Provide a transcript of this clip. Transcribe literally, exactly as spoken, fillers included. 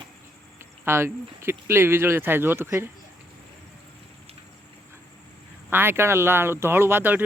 આ કેટલી વીજળી થાય જો તો ખરી. આ કારણે લાલ ધોળું વાદળ.